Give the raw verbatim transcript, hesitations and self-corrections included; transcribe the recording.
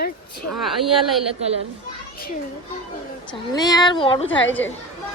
હા, અહીંયા લઈ લે કલર. ચાલ ને યાર, મોડું થાય છે.